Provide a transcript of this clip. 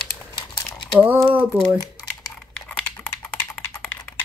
Oh boy.